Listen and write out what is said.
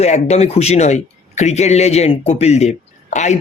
একদমই খুশি নয় cricket legend Kapil Dev.